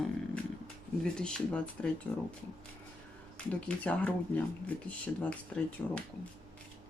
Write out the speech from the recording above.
2023 року. До кінця грудня 2023 року.